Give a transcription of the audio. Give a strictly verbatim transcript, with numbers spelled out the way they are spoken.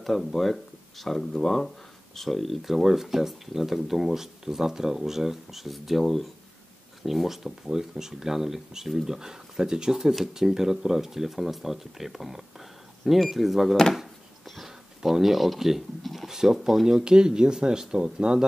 Black Shark два, что игровой в тест. Я так думаю, что завтра уже что сделаю к нему, чтобы вы, ну, что глянули наше видео. Кстати, чувствуется температура в телефоне стала теплее, по-моему. Нет, тридцать два градуса. Вполне окей. Все вполне окей. Единственное, что вот надо.